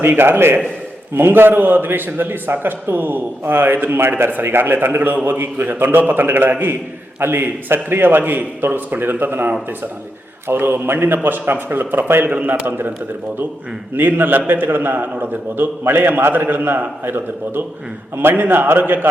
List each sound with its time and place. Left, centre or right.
0.1 s a man's voice: right
13.9 s a man's voice: right